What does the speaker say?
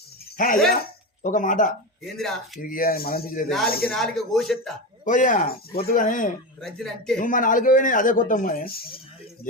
కానీ అయ్యా, ఒక మాట. ఏందిరా? ఇది మనం పిచ్చిలేదు. నాలుక నాలుక కోసెత్తా. పోయా కొత్తగాని. రజన అంటే. నువ్వు మా నాలుగు అదే కొత్త అమ్మాయి.